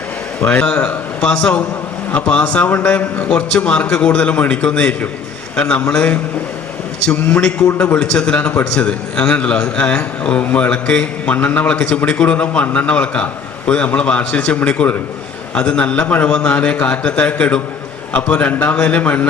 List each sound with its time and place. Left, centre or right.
0.4 s a man's voice: centre
7.9 s a man's voice: centre